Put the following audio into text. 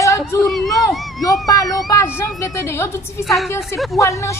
Yo di w non, yo pale w pa janm vle tande. Yo di w tifi sa ki ansent pou w al nan.